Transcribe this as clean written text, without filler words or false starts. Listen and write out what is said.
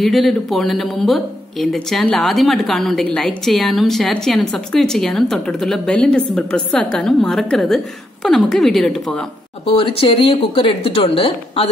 വീഡിയോയിലോട്ട് പോകുന്നതിന് മുമ്പ് എന്റെ ചാനൽ ആദ്യമായിട്ട് കാണുന്നുണ്ടെങ്കിൽ ലൈക്ക് ചെയ്യാനും ഷെയർ ചെയ്യാനും സബ്സ്ക്രൈബ് ചെയ്യാനും തൊട്ടടുത്തുള്ള ബെല്ലിന്റെ സിമ്പിൾ പ്രസ് ആക്കാനും മറക്കരുത്. അപ്പൊ നമുക്ക് വീഡിയോയിലോട്ട് പോകാം. അപ്പോൾ ഒരു ചെറിയ കുക്കർ എടുത്തിട്ടുണ്ട്.